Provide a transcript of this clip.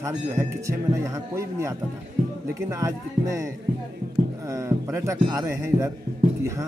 जो है कि 6 महीना यहाँ कोई भी नहीं आता था, लेकिन आज इतने पर्यटक आ रहे हैं इधर कि यहाँ।